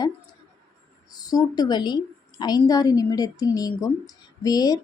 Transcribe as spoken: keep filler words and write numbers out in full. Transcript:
சூட்டுவலி ஐந்தாறு நிமிடத்தில் நீங்கும். வேர்.